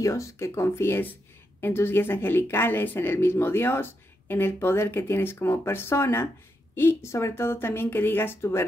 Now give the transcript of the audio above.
Ellos, que confíes en tus guías angelicales, en el mismo Dios, en el poder que tienes como persona y sobre todo también que digas tu verdad.